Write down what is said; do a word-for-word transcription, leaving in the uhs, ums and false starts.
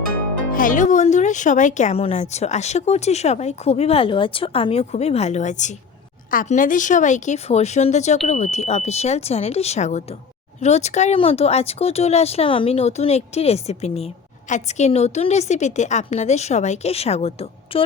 Hello বন্ধুরা, সবাই কেমন আছো? আশা করছি সবাই খুবই ভালো আছো। আমিও খুবই ভালো আছি। আপনাদের সবাইকে ফোর সন্ধ্যা চক্রবর্তী অফিসিয়াল চ্যানেলে স্বাগত। রোজকারের মতো আজকেও চলে আসলাম আমি নতুন একটি রেসিপি নিয়ে। আজকে নতুন রেসিপিতে আপনাদের সবাইকে স্বাগত।